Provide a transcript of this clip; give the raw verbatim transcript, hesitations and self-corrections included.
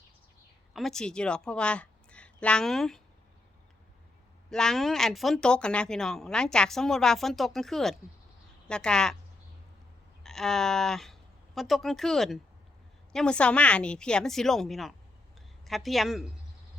เอามาฉีดอยู่ดอกเพราะว่า หลัง หลังอันฝนตกกันนะพี่น้อง หลังจากสมมติว่าฝนตกกลางคืน แล้วก็ เอ่อ ฝนตกกลางคืน ยามมื้อเช้ามานี่เพลี้ยมันสิลงพี่น้อง ค่ะเพลี้ย